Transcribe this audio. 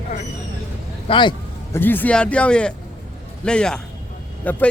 ကိုင်းပကြီးဆရာတယောက်ရဲ့လက်ရလက်ပိတ်။